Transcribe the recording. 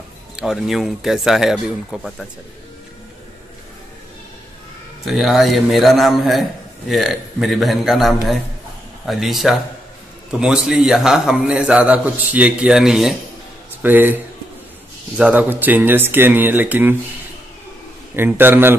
और न्यू कैसा है अभी उनको पता चले। तो यहाँ ये मेरा नाम है, ये मेरी बहन का नाम है अलीशा। तो मोस्टली यहाँ हमने ज़्यादा कुछ ये किया नहीं है, इस पर ज़्यादा कुछ चेंजेस किए नहीं है, लेकिन इंटरनल।